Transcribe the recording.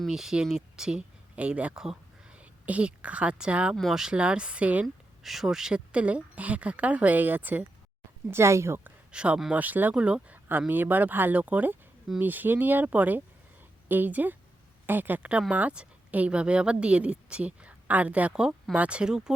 মিশিয়ে নিচ্ছি। এই দেখো, এই কাঁচা মশলার সেন্ট সর্ষের তেলে একাকার হয়ে গেছে। যাই হোক, সব মশলাগুলো আমি এবার ভালো করে মিশিয়ে নেওয়ার পরে এই যে এক একটা মাছ এইভাবে আবার দিয়ে দিচ্ছি। আর দেখো মাছের উপর।